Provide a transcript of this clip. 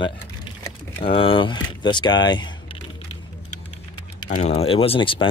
This guy, I don't know. It wasn't expensive.